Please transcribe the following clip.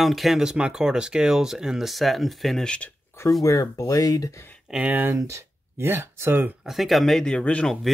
Canvas micarta scales and the satin finished Cruwear blade. And yeah, so I think I made the original